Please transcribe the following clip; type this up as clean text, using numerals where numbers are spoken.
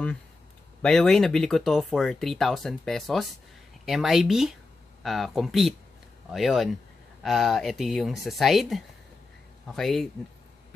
By the way, nabili ko to for 3,000 pesos. MIB, complete. O, yun. Ito yung sa side. Okay.